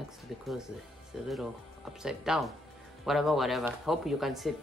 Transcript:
Because it's a little upside down. Whatever, whatever. Hope you can see.